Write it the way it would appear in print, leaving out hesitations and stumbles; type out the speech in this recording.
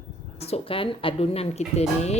Masukkan adunan kita ni.